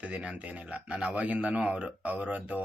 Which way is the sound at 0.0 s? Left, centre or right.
Right.